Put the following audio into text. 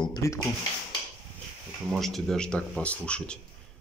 Плитку. Вы можете даже так послушать.